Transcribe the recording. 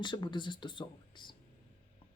Буде застосовуватись.